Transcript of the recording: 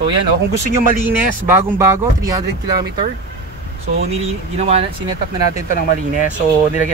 So yan, oh, kung gusto niyo malinis, bagong-bago, 300 km. So sinet up na natin ito ng malinis. So nilagyan